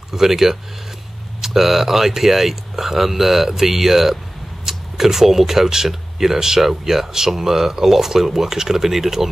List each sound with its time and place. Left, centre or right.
0.1 s speech: centre